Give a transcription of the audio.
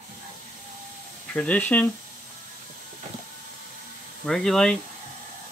Tradition. Regulate.